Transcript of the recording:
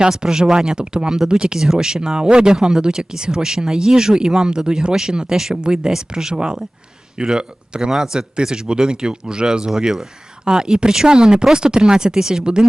Час проживання, тобто вам дадуть якісь гроші на одяг, вам дадуть якісь гроші на їжу і вам дадуть гроші на те, щоб ви десь проживали. Юля, 13 тисяч будинків вже згоріли. І причому не просто 13 тисяч будинків.